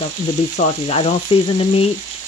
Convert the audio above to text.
To be salty. I don't season the meat.